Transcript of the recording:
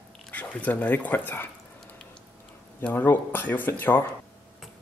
稍微再来一筷子，羊肉还有粉条。